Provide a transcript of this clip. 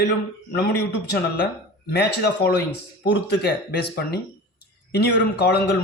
மேலும் நம்முடைய யூடியூப் சேனலில் match the followings பொறுத்துக்க பேஸ் பண்ணி இனி வரும் காலங்கள்.